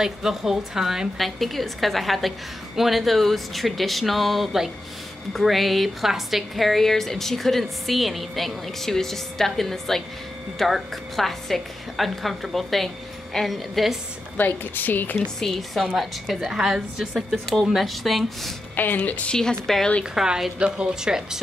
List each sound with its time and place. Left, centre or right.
0.0 s a woman's voice: centre
14.3 s a woman's voice: left
15.4 s a woman's voice: centre
17.5 s a woman's voice: centre
18.9 s a woman's voice: left
19.3 s a woman's voice: centre
20.2 s a woman's voice: centre
20.5 s a woman's voice: right